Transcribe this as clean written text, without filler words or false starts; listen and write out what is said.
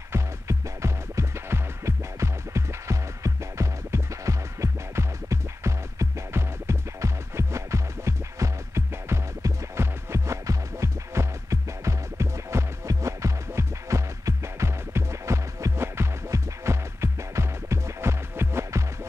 (no speech)